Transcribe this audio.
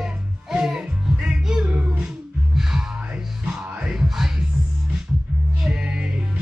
I, igloo. I, ice. J.